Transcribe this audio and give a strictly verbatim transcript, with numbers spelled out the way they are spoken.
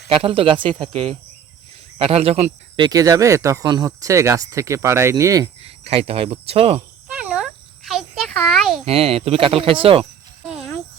কাঁঠাল তো গাছেই থাকে। কাঁঠাল যখন পেকে যাবে তখন হচ্ছে গাছ থেকে পাড়ায় নিয়ে খাইতে হয়, বুঝছো? কেন খাইতে হয়? হ্যাঁ, তুমি কাঁঠাল খাইছো? হ্যাঁ।